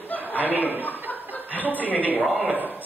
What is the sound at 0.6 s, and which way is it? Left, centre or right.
Speech, right.